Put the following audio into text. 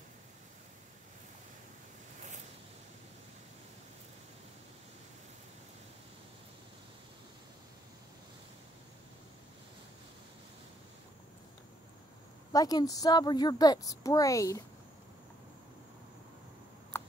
Like and sub or you'll get sprayed.